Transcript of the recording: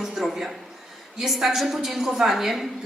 Zdrowia. Jest także podziękowaniem.